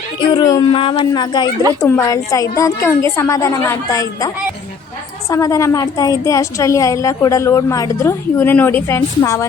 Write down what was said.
ಇವರು ಮಾವನ ಮಗ ಇದ್ದರು, ತುಂಬ ಅಳ್ತಾ ಇದ್ದ. ಅದಕ್ಕೆ ಅವನಿಗೆ ಸಮಾಧಾನ ಮಾಡ್ತಾ ಇದ್ದೆ. ಅಷ್ಟರಲ್ಲಿ ಎಲ್ಲ ಕೂಡ ಲೋಡ್ ಮಾಡಿದ್ರು. ಇವನೇ ನೋಡಿ ಫ್ರೆಂಡ್ಸ್, ಮಾವನ.